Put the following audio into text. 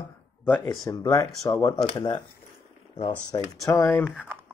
but it's in black, so I won't open that and I'll save time.